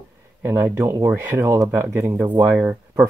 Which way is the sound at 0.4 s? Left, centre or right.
Right.